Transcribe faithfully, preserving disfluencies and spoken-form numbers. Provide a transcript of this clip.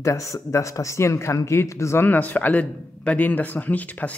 Dass das passieren kann, gilt besonders für alle, bei denen das noch nicht passiert.